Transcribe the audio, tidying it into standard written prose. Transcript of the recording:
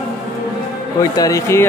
कोई तारीख़ी।